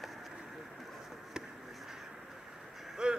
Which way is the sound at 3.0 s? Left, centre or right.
Centre.